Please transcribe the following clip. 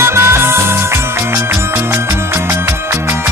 Más.